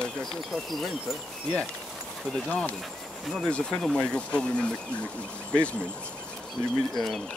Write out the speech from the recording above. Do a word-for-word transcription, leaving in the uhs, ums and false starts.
Got to rent, eh? Yeah, for the garden. No, there's a friend of mine got problem in the, in the basement. You mean, um,